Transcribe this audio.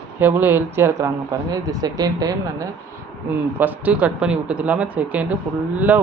எவ்வளோ ஹெல்த்தியாக இருக்கிறாங்க பாருங்கள். இது செகண்ட் டைம் நான் ஃபஸ்ட்டு கட் பண்ணி விட்டது இல்லாமல் செகண்டு ஃபுல்லாக.